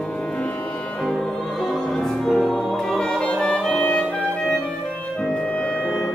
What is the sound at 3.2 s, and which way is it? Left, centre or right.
Music, left.